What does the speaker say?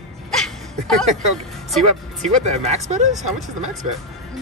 Okay. See what the max bet is? How much is the max bet?